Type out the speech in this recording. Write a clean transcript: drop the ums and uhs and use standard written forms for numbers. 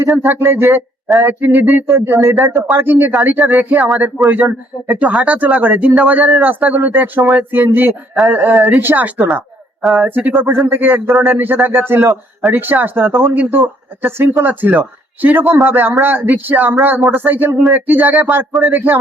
প্রয়োজন থাকলে যে একটি নির্ধারিত পার্কিং এ গাড়িটা রেখে আমাদের প্রয়োজন একটু হাঁটা চলা করে। জিন্দাবাজারের রাস্তাগুলোতে এক সময় সিএনজি রিক্সা আসতো না, সিটি কর্পোরেশন থেকে এক ধরনের নিষেধাজ্ঞা ছিল, রিক্সা আসতো না, তখন কিন্তু একটা শৃঙ্খলা ছিল। সেই রকম ভাবে আমরা মোটরসাইকেল গুলো একটি জায়গায় পার্ক করে রেখে।